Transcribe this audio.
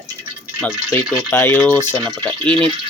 Magprito tayo sa napakainit.